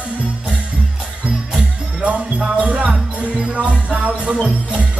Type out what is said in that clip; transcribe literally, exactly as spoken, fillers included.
พี่น้องชาวราชบุรีพี่น้องชาวสมุทร